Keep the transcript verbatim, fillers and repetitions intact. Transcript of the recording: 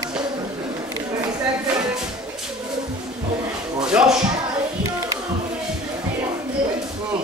Josh.